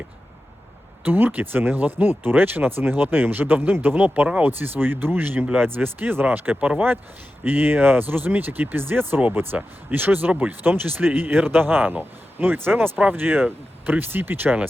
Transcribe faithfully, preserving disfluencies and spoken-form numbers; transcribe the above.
Турки це не глотнуть, Туреччина це не глотне. Їм вже давним-давно пора оці свої дружні, блядь, зв'язки з Рашкою порвати і е, зрозуміти, який піздець робиться, і щось зробити, в тому числі і Ердогану. Ну і це насправді при всій печальності.